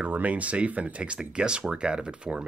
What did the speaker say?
To remain safe, and it takes the guesswork out of it for me.